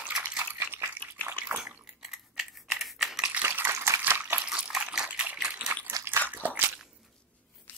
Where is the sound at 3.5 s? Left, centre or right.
Right.